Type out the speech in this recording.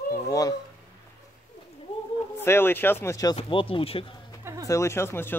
Вон. Целый час мы сейчас... Вот лучик. Целый час мы сейчас.